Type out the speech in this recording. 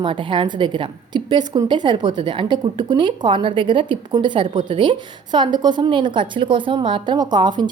Hands దగ్గర తిప్పేసుకుంటే సరిపోతుంది. అంటే కుట్టుకుని కార్నర్ దగ్గర తిప్పుకుంటే సరిపోతుంది. సో అందుకోసం నేను ఖర్చుల కోసం మాత్రం ఒక హాఫ్ ఇంచ్.